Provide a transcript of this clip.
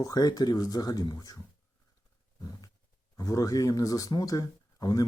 Хейтерів взагалі мовчу. От. Вороги їм не заснути, а вони.